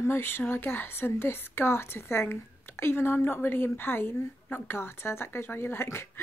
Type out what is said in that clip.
Emotional, I guess. And this garter thing, even though I'm not really in pain, not garter, that goes round your leg.